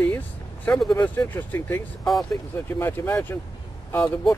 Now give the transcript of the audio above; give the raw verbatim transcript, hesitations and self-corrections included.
These, some of the most interesting things are things that you might imagine are the water.